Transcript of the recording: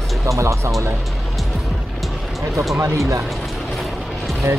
Ito malakas ang ulan. Ito pa Manila.